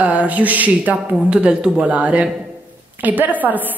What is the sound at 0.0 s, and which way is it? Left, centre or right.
Speech, right.